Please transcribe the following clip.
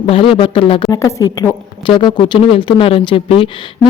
భార్యాభర్తల్లాగా వెనక సీట్లో జగా కూర్చుని వెళ్తున్నారని చెప్పి.